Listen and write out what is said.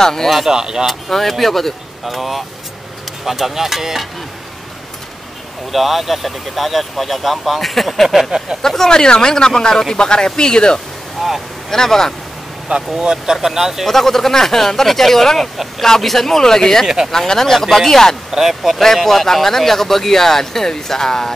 Oh, ada ya. Epi apa tuh? Kalau panjangnya sih udah aja sedikit aja supaya gampang. Tapi kok nggak dinamain, kenapa nggak roti bakar Epi gitu? Kenapa, Kang? Takut terkenal sih. Oh, takut terkenal. Ntar dicari orang kehabisan mulu lagi ya. Iya. Langganan nggak kebagian. Repot. Repot, langganan nggak kebagian. Bisa.